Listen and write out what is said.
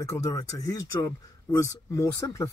Medical director. His job was more simplified.